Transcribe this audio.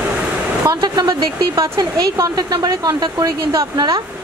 contact number দেখতেই পাচ্ছেন, এই কন্ট্যাক্ট নাম্বারে কন্ট্যাক্ট করে কিন্তু আপনারা